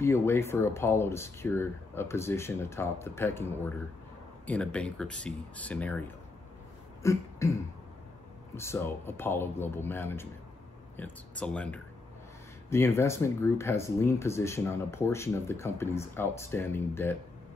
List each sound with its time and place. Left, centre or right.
0.0 s speech: centre
7.0 s cough: centre
8.5 s speech: centre